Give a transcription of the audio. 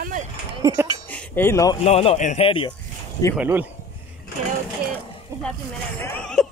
Ey, no, no, no, en serio. Hijo de Lule. Creo que es la primera vez.